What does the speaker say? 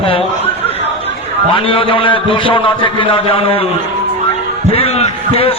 পানীয় জলে দূষণ আছে কিনা জানুন। Field test.